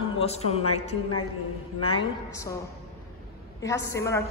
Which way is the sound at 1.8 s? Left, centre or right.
Centre.